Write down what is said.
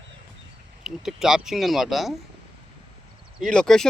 ఇంత క్యాప్చింగ్ అనమాట ఈ లొకేషన్.